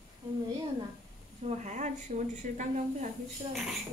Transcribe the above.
还没有呢。你说我还要吃，我只是刚刚不小心吃到了。